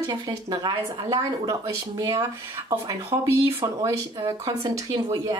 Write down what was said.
Ja, vielleicht eine Reise allein oder euch mehr auf ein Hobby von euch konzentrieren, wo ihr